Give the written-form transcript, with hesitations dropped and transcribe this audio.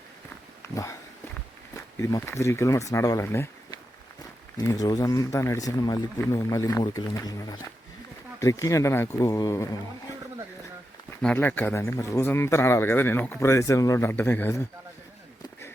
బా, ఇది మొత్తం 3 కిలోమీటర్స్ నడవాలండి. నేను రోజంతా నడిచాను, మళ్ళీ ఇప్పుడు మళ్ళీ 3 కిలోమీటర్లు నడాలి. ట్రెక్కింగ్ అంటే నాకు నడలేక కాదండి, మరి రోజంతా నడాలి కదా. నేను ఒక ప్రదేశంలో నడడమే కాదు.